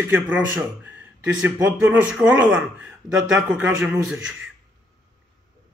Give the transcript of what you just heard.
Prošao. Ti si potpuno školovan, da tako kažem, muzičar.